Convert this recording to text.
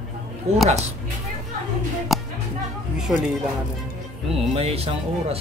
Oras. Usually, ilang ano? May isang oras.